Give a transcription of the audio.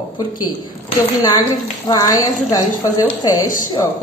Por quê? Porque o vinagre vai ajudar a gente a fazer o teste, ó.